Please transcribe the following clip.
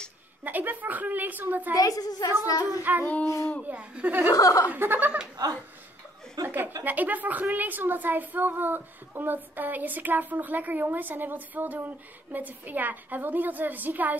Nou, ik ben voor GroenLinks omdat hij D66. Veel wil doen aan... Ja. Oké, nou, ik ben voor GroenLinks omdat hij veel wil, omdat Jesse Klaver nog lekker jong is en hij wil veel doen met de, ja, hij wil niet dat de ziekenhuizen